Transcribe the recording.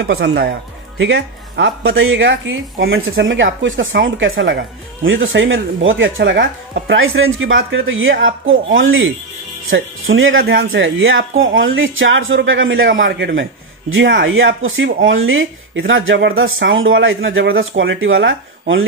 पसंद आया। ठीक है, आप बताइएगा कि कमेंट सेक्शन में कि आपको इसका साउंड कैसा लगा। मुझे तो सही में बहुत ही अच्छा लगा। अब प्राइस रेंज की बात करें तो ये आपको ओनली, सुनिएगा ध्यान से, ये आपको ओनली 400 रुपए का मिलेगा मार्केट में। जी हाँ, ये आपको सिर्फ ओनली इतना जबरदस्त साउंड वाला, इतना जबरदस्त क्वालिटी वाला ओनली।